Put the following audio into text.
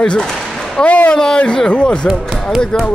Isaac. Oh, and Isaac, who was that? I think that was.